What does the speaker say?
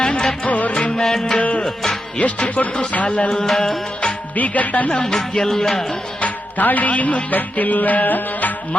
Remand ಎಷ್ಟು ಕೊಟ್ಟರು ಸಾಲಲ್ಲ, ಬೀಗತನ ಮುಗ್ಯಲ್ಲ, ತಾಳಿ ಇನ್ನು ಕಟ್ಟಿಲ್ಲ.